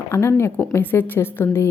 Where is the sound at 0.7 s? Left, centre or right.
Left.